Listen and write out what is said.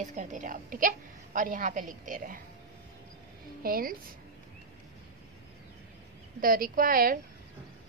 कर दे रहे हैं आप, ठीक है। और यहाँ पे लिख दे रहे हैं hence the required।